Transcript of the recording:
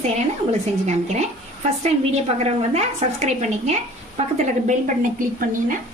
செய்கிறேன்னு உங்களுக்கு செஞ்சு காமிக்கிறேன். First time video பார்க்குறவங்க வந்தால் சப்ஸ்கிரைப் பண்ணிக்கங்க. பக்கத்தில் இருக்க பெல் பட்டனை கிளிக் பண்ணிங்கன்னா.